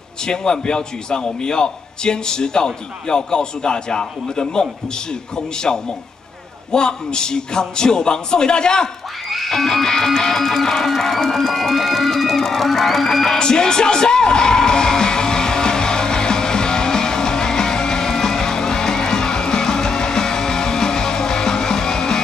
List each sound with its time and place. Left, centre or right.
0.3 s a man's voice: left
9.3 s music: centre
9.7 s a man's voice: centre
13.4 s music: left